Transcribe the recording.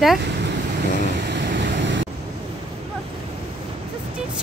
Да?